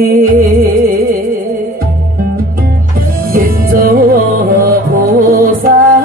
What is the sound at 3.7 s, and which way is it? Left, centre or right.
Music, right.